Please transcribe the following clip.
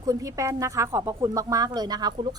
คุณพี่แป้นนะคะ ขอบพระคุณมากๆเลยนะคะ คุณลูก